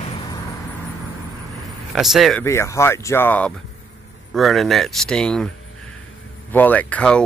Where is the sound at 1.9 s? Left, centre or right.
Centre.